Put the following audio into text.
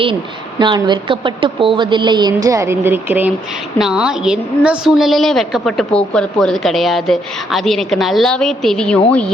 நான் வெட்கப்பட்டு போவதில்லை என்று அறிந்திருக்கிறேன். நான் எந்த சூழ்நிலையிலையும் வெட்கப்பட்டு போகிறது கிடையாது. அது எனக்கு நல்லாவே தெரியும்.